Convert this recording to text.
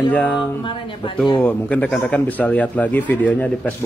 Panjang. Kemarin ya, Pak. Betul, mungkin rekan-rekan bisa lihat lagi videonya di Facebook.